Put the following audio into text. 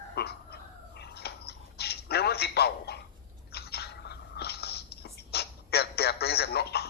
หรือมันสิเป่า 88 ไปจังซั่นเนาะ